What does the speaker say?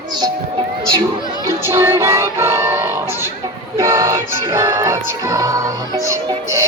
ছোট্ট চারা গাছ, গাছ গাছ গাছ।